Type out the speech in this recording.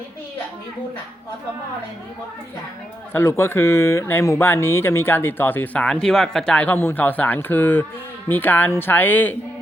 ดีอ่ะมีบุญอ่ะอสมอะไรดีหมดทุกอย่างเลย สรุปก็คือในหมู่บ้านนี้จะมีการติดต่อสื่อสารที่ว่ากระจายข้อมูลข่าวสารคือ มีการใช้